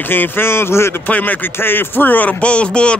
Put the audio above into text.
King Films, we hit the Playmaker Cave, free of the Bowles boy.